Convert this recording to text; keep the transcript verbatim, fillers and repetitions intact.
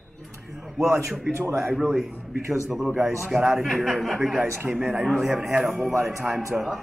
Well, truth be told, I really, because the little guys got out of here and the big guys came in, I really haven't had a whole lot of time to.